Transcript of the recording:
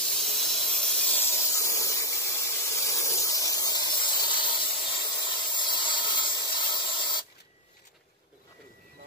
(no speech)